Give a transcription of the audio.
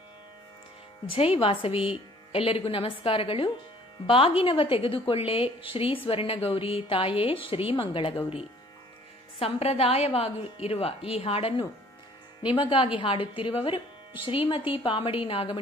ಜೈ ವಾಸವಿ. ಎಲ್ಲರಿಗೂ ನಮಸ್ಕಾರಗಳು. ಬಾಗಿನವ ತೆಗೆದುಕೊಳ್ಳೆ ಶ್ರೀ ಸ್ವರ್ಣಗೌರಿ ತಾಯೇ ಶ್ರೀ ಮಂಗಳಗೌರಿ. ಸಂಪ್ರದಾಯವಾಗಿ ಇರುವ ಈ ಹಾಡನ್ನು ನಿಮಗಾಗಿ ಹಾಡುತ್ತಿರುವವರು ಶ್ರೀಮತಿ ಪಾಮಡಿ ನಾಗಮಣಿ.